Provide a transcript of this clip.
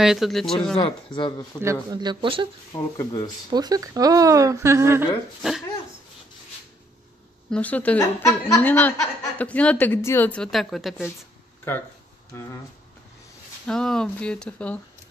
А это для чего? What is that? Is that for Для кошек? Oh, look at this. Пуфик? О! Is that good? Ну что ты, не надо, так не надо так делать вот так вот опять. Как? Ага. Oh, beautiful.